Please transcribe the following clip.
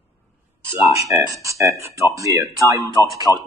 Slash s f dot z time dot col.